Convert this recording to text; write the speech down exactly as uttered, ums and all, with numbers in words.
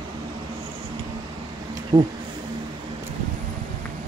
Hmm.